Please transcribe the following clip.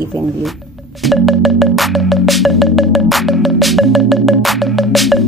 Evenly.